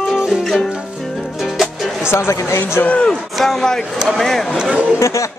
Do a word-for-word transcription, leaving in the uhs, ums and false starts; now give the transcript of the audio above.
It sounds like an angel. Sound like a man.